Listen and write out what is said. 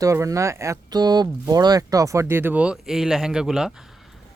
পারবেন না, এত বড় একটা অফার দিয়ে দেবো এই লেহেঙ্গাগুলা।